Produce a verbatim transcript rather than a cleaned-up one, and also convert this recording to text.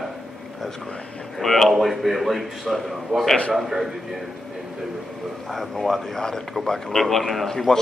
That's correct. There will always be a leech sucking on us. What kind of contract did you enter into with them? I have no idea. I'd have to go back and look. Do what now? He wants.